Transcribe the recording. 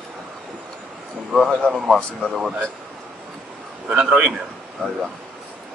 Sin roja ya normal, sin darle vuelta. Pero no entró bien, mira. Ahí va.